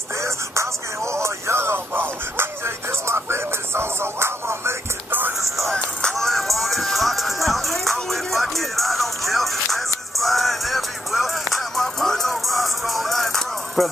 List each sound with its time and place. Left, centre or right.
0.2 s music: right
5.4 s music: centre